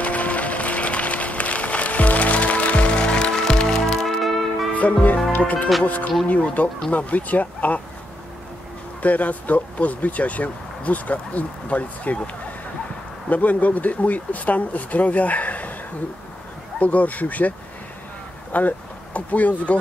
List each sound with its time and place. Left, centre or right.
0.0 s music: left; by 3.8 s centre
3.9 s music: centre
4.7 s music: left
5.4 s speech: left
9.0 s speech: left
13.3 s speech: left
16.8 s speech: left